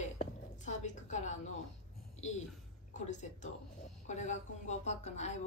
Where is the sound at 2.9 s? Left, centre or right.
Left.